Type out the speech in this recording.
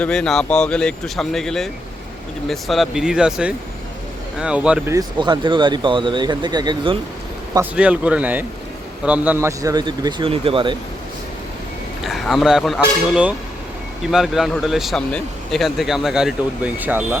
যাবে, না পাওয়া গেলে একটু সামনে গেলে ওই যে মেসফালা ব্রিজ আছে, হ্যাঁ ওভার ব্রিজ, ওখান থেকেও গাড়ি পাওয়া যাবে। এখান থেকে এক একজন 5 রিয়াল করে নেয়, রমজান মাস হিসাবে একটু বেশিও নিতে পারে। আমরা এখন আসি হলো ইমার গ্র্যান্ড হোটেলের সামনে, এখান থেকে আমরা গাড়িটা উঠবো ইনশাআল্লাহ।